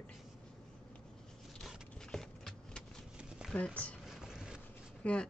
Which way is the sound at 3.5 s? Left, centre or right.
Left.